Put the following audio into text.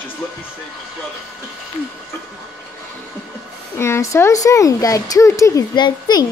Just let me save my brother. And I'm so excited, got 2 tickets to that thing.